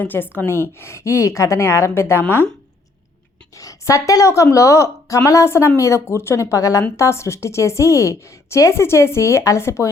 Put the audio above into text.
చేసుకుని ఈ కథని ఆరంభిద్దామా? సత్యలోకంలో కమలాసనం మీద కూర్చొని పగలంతా సృష్టి చేసి చేసి చేసి అలసిపోయిన.